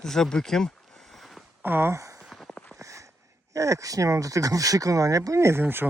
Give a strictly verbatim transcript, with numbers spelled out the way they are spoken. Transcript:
Za bykiem. A ja jakoś nie mam do tego przekonania, bo nie wiem, czy